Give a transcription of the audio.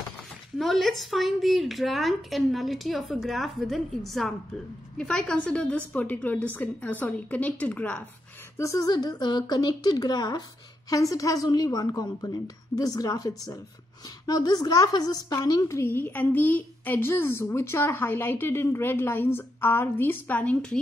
Now let's find the rank and nullity of a graph with an example. If I consider this particular connected graph, this is a connected graph, hence it has only one component, this graph itself. Now this graph has a spanning tree and the edges which are highlighted in red lines are the spanning tree.